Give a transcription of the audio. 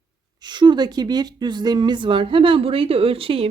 Şuradaki bir düzlemimiz var. Hemen burayı da ölçeyim.